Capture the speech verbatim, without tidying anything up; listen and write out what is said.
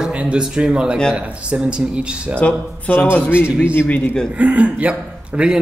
And the stream are like Yeah. uh, seventeen each. Uh, So so that was really, really, really good. Yep. Really.